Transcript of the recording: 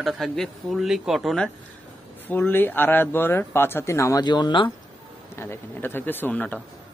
এটা থাকবে ফুললি কটনের, ফুললি 2.5 বরের 5 হাতি নামাজি ওড়না। হ্যাঁ দেখেন, এটা থাকতেছে ওড়নাটা।